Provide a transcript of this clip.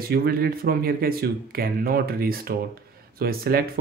You will delete from here guys, you cannot restore. So I select.